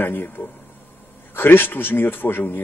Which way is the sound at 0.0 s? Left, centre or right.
Left.